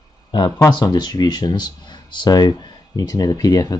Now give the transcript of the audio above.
Poisson distributions. So you need to know the PDF of